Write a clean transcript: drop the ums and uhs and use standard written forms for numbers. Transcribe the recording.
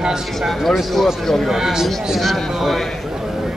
Nu har du två uppdrag idag.